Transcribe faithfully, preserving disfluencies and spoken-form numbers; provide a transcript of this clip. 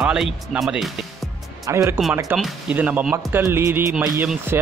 நாளை நமதே. அனைவருக்கும் வணக்கம். இது நம்ம மக்கள் நீதி மய்யம்.